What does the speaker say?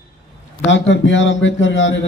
Doctor BR Ambedkar గారి.